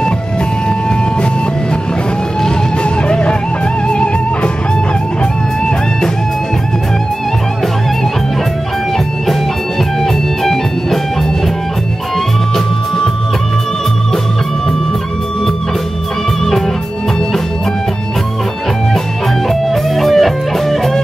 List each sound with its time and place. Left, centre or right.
2.8 s music: left
10.0 s music: centre
12.5 s music: centre
19.5 s music: centre